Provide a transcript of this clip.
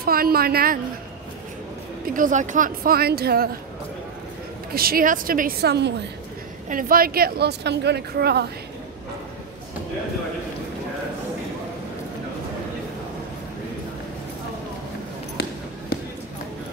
Find my nan because I can't find her, because she has to be somewhere, and if I get lost I'm gonna cry.